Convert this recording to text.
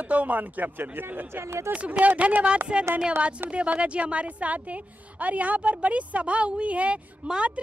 तो मान के आप चलिए। चलिए, तो सुखदेव, धन्यवाद सर, धन्यवाद। सुखदेव भगत जी हमारे साथ हैं और यहाँ पर बड़ी सभा हुई है। मात्र।